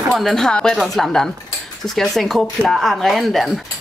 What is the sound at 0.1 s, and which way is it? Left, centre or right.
Speech, centre.